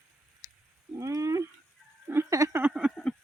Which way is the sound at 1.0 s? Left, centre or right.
Right.